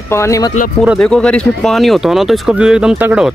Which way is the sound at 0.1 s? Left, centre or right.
Centre.